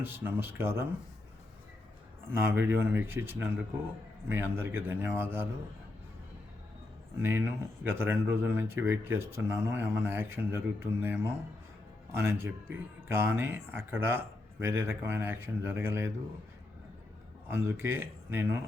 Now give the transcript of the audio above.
నమస్కారం. నా వీడియోని వీక్షించినందుకు మీ అందరికీ ధన్యవాదాలు. నేను గత 2 రోజుల నుంచి వెయిట్ చేస్తున్నాను, ఏమైనా యాక్షన్ జరుగుతుందేమో అని చెప్పి, కానీ అక్కడ వేరే రకమైన యాక్షన్ జరగలేదు. అందుకే నేను.